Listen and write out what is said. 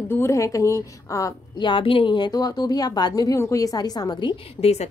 दूर हैं कहीं या भी नहीं है तो भी आप बाद में भी उनको ये सारी सामग्री दे सकते।